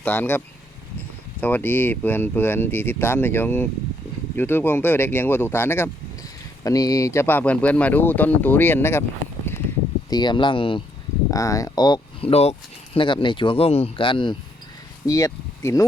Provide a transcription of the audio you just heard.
ตานครับ สวัสดีเพื่อนเพื่อนที่ติดตามในช่อง YouTube ของเตอร์เด็กเลี้ยงวัวถูกฐานนะครับ วันนี้จะพาเพื่อนเพื่อนมาดูต้นทุเรียนนะครับ ที่กำลัง ออกดอกนะครับในช่วงของการ เหยียดตีนู